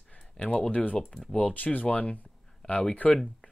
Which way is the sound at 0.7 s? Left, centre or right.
Left.